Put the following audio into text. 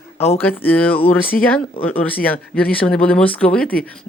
А у росіян, вірніше, вони були московити.